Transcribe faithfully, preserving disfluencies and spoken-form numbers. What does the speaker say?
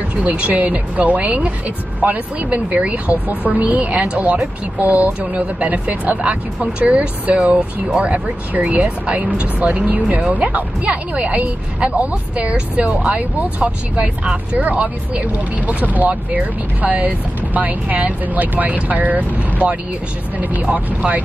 Circulation going. It's honestly been very helpful for me, and a lot of people don't know the benefits of acupuncture, so if you are ever curious, I am just letting you know now. Yeah, anyway, I am almost there, so I will talk to you guys after. Obviously, I won't be able to vlog there because my hands and like my entire body is just going to be occupied.